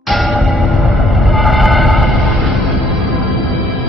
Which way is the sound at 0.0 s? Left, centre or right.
Centre.